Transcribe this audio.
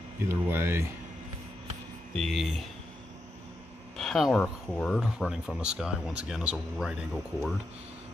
Either way, the power cord running from the SCCY, once again, is a right angle cord.